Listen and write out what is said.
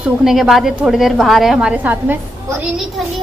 सूखने के बाद ये थोड़ी देर बाहर है हमारे साथ में। और इन्हीं।